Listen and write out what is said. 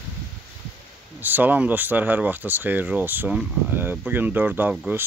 Salam dostlar, hər vaxtınız xeyirli olsun. Bugün 4 avqust.